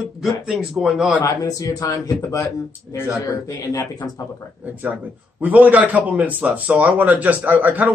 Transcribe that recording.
Good things going on. 5 minutes of your time, hit the button. There's your thing, and that becomes public record. Exactly. We've only got a couple minutes left, so I want to just, I kind of